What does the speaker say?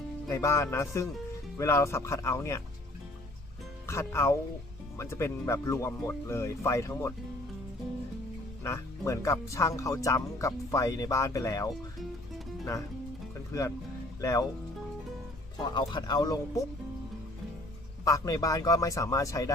ในบ้านนะ ซึ่งเวลาเราสับคัตเอาต์เนี่ย คัตเอาต์มันจะเป็นแบบรวมหมดเลยไฟทั้งหมด นะ เหมือนกับช่างเขาจ้ำกับไฟในบ้านไปแล้ว นะ เพื่อนๆ แล้ว พอเอาคัตเอาต์ลงปุ๊บ ปลั๊กในบ้านก็ไม่สามารถใช้ได้